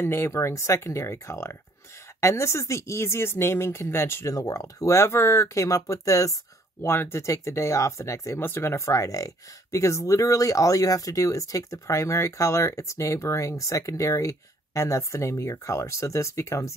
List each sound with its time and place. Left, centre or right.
0.0 s speech: left
4.3 s speech: left
6.8 s speech: left
8.4 s speech: left